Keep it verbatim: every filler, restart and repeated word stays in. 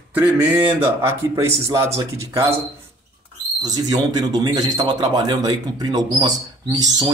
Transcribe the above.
tremenda aqui para esses lados aqui de casa. Inclusive ontem no domingo a gente estava trabalhando aí, cumprindo algumas missões.